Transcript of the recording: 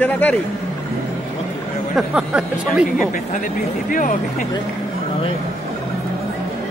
De Atari. Pero bueno, Eso mismo. ¿Empezar de principio o qué? A ver.